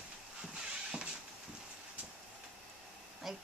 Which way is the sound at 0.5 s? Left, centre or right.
Centre.